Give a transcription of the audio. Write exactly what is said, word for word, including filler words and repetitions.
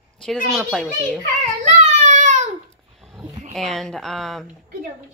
She doesn't want to play with you. Leave her alone! And, um...